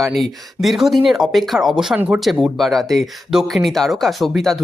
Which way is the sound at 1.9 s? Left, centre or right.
Right.